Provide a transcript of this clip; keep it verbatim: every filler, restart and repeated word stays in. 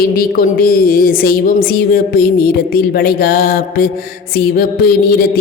வேண்டிக் கொண்டு செய்வோம் சிவப்பு நிறத்தில் வளைகாப்பு, சிவப்பு நிறத்தில்.